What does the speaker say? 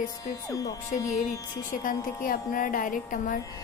description বক্সে দিয়ে দিচ্ছি, সেখান থেকে আপনারা ডাইরেক্ট আমার